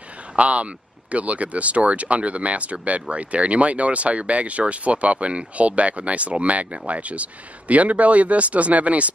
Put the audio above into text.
Good look at the storage under the master bed right there. And you might notice how your baggage doors flip up and hold back with nice little magnet latches. The underbelly of this doesn't have any